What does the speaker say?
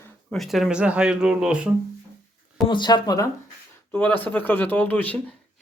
Müşterimize hayırlı uğurlu olsun. Kapımız çarpmadan duvara sıfır klozet olduğu için.